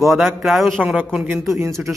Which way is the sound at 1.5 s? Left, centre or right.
Right.